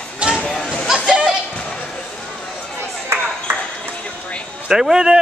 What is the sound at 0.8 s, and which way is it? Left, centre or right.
Chatter, centre.